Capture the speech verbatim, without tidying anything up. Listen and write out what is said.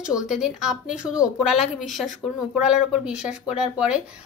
চলতে দিন। আপনি শুধু ওপরওয়ালাকে বিশ্বাস করুন। ওপরওয়ালার ওপর বিশ্বাস করার পরে।